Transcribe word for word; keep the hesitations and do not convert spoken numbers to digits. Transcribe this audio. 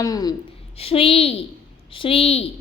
Sri Sri.